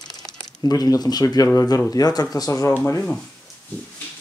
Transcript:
Будет у меня там свой первый огород. Я как-то сажал малину.